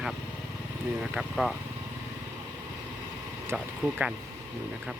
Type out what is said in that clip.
ครับ นี่นะครับก็ จอดคู่กันอยู่นะครับ